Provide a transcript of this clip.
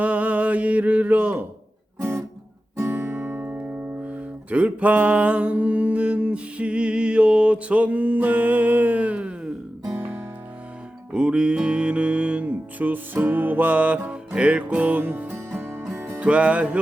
이르러 들판은 희어졌네. 우리는 추수와 일꾼 되었네.